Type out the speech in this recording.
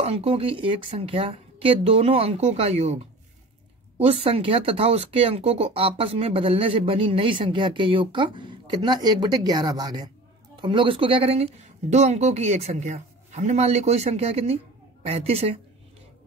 अंकों की एक संख्या के दोनों अंकों का योग उस संख्या तथा उसके अंकों को आपस में बदलने से बनी नई संख्या के योग का कितना 1/11 भाग है। तो हम लोग इसको क्या करेंगे, दो अंकों की एक संख्या, हमने मान ली कोई संख्या कितनी 35 है,